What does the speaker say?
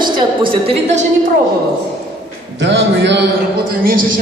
Тебя отпустят? Ты ведь даже не пробовал. Да, но я работаю меньше, чем